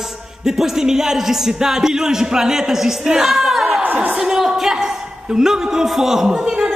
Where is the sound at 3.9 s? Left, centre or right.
Centre.